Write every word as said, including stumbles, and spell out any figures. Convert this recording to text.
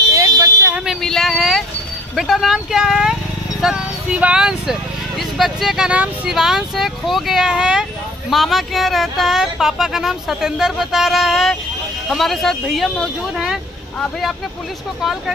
एक बच्चा हमें मिला है। बेटा नाम क्या है? शिवांश। इस बच्चे का नाम शिवांश है, खो गया है, मामा के यहाँ रहता है, पापा का नाम सत्येंद्र बता रहा है। हमारे साथ भैया मौजूद हैं। भैया आपने पुलिस को कॉल कर।